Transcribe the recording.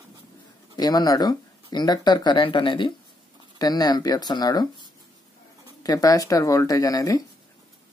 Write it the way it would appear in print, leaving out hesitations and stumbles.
ఏమన్నాడు? Inductor current అనేది 10 amperes అన్నాడు. కెపాసిటర్ వోల్టేజ్ అనేది